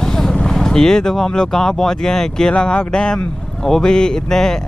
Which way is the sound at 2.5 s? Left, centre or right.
Centre.